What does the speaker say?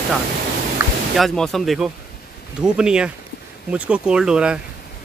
Start. आज मौसम देखो, धूप नहीं है, मुझको कोल्ड हो रहा है।